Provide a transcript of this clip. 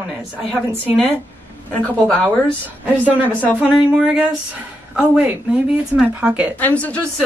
Is. I haven't seen it in a couple of hours. I just don't have a cell phone anymore, I guess. Oh wait, maybe it's in my pocket. I'm such a